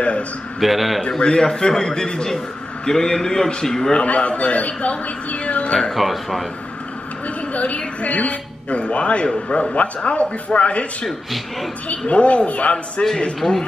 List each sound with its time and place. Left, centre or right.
0.6 s speech: centre
1.0 s a man's voice: left
3.9 s a man's voice: left
5.9 s speech: centre
7.2 s a woman's voice: left
11.1 s speech: centre
12.1 s a man's voice: left
13.4 s a man's voice: centre